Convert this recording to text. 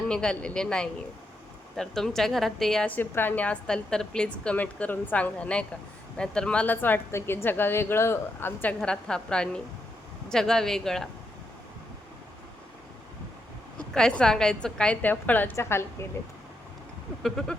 निघालेले नाही आहे. तर तुमच्या घरात ते असे प्राणी असतील तर प्लीज कमेंट करून सांगा, नाही का. नाहीतर मलाच वाटतं की जगावेगळं आमच्या घरात हा प्राणी जगावेगळा. काय सांगायचं, काय त्या फळाचे हाल केलेत.